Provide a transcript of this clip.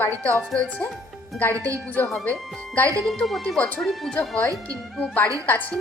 বাড়িতে অফ রয়েছে, গাড়িতেই পুজো হবে। গাড়িতে কিন্তু প্রতি বছরই পুজো হয়, কিন্তু বাড়ির কাছে।